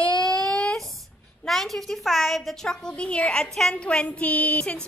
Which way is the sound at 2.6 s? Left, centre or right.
Centre.